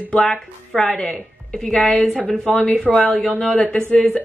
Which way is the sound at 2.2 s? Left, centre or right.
Left.